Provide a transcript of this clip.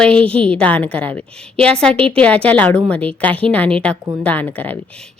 ही दान करावे. यासाठी तिळाच्या लाडूमध्ये काही नाणे टाकून दान करावे.